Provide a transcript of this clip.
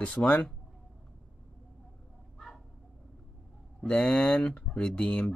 This one. Then redeem.